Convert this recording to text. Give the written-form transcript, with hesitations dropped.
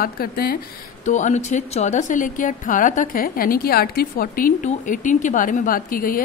बात करते हैं तो अनुच्छेद 14 से लेकर 18 तक है, यानी कि आर्टिकल 14 to 18 के बारे में बात की गई है।